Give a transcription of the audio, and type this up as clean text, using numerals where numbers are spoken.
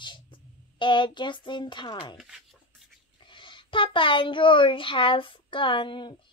It just in time. Peppa and George have gone.